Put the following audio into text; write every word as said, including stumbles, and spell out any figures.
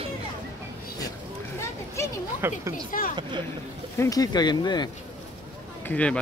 팬케이크 가게인데 그게.